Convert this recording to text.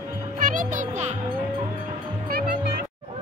Karı teyze.